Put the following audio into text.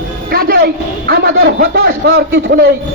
কাজেই আমাদের হতাশ হওয়ার কিছু নেই।